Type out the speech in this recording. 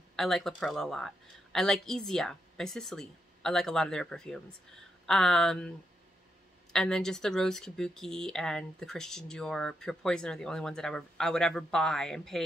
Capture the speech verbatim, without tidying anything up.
I like La Perla a lot. I like Isia by Sisley. I like a lot of their perfumes. Um, and then just the Rose Kabuki and the Christian Dior Pure Poison are the only ones that I would, I would ever buy and pay.